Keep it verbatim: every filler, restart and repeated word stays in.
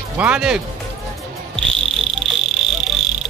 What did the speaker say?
वहाँ देख।